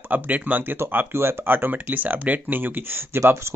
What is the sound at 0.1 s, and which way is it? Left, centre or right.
Speech, right.